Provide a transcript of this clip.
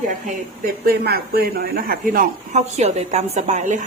อยากให้ได้เปื่อยมากเปื่อยน้อยเนาะค่ะพี่น้อง เฮาเคี่ยวได้ตามสบายเลยค่ะ